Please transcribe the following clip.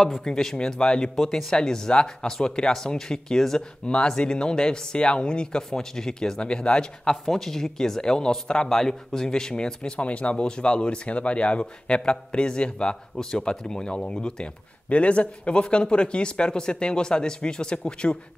Óbvio que o investimento vai ali potencializar a sua criação de riqueza, mas ele não deve ser a única fonte de riqueza. Na verdade, a fonte de riqueza é o nosso trabalho, os investimentos, principalmente na bolsa de valores, renda variável, é para preservar o seu patrimônio ao longo do tempo. Beleza? Eu vou ficando por aqui, espero que você tenha gostado desse vídeo. Se você curtiu,